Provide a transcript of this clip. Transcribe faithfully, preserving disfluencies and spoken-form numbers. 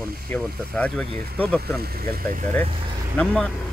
ಕೇಳುವಂಥ ಸಹಜವಾಗಿ ಎಷ್ಟೋ ಭಕ್ತರನ್ನು ಕೇಳ್ತಾ ಇದ್ದಾರೆ. ನಮ್ಮ.